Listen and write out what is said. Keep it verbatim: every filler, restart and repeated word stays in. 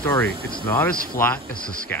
Sorry, it's not as flat as Saskatchewan.